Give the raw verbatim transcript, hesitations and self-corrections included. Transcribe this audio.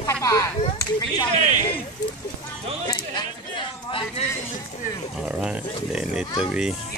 All right, they need to be.